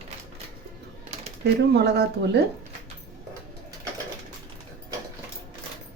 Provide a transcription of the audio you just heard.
வெறும் மிளகாத்தூள்.